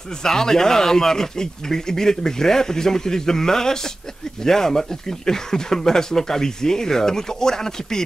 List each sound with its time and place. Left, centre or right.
0.2 s speech: centre